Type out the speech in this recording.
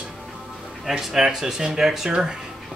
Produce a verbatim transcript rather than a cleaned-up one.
X-axis indexer.